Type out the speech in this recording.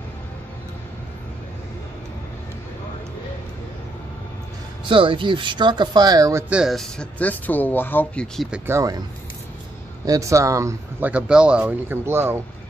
So if you've struck a fire with this, this tool will help you keep it going. It's like a bellow, and you can blow.